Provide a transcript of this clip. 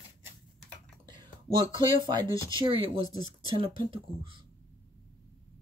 What clarified this Chariot was this Ten of Pentacles.